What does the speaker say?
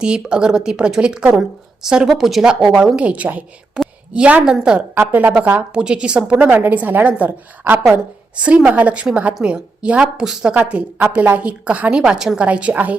दीप अगरबत्ती प्रज्वलित करून सर्व पूजेला ओवाळून घ्यायची आहे. यानंतर आपल्याला बघा, पूजेची संपूर्ण मांडणी झाल्यानंतर आपण श्री महालक्ष्मी महात्म्य ह्या पुस्तकातील आपल्याला ही कहाणी वाचन करायची आहे.